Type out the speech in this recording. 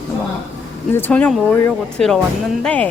막 이제 저녁 먹으려고 들어왔는데.